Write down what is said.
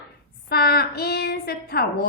사인 세타